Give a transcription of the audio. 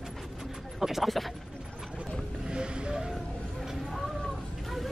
Okay, so office stuff.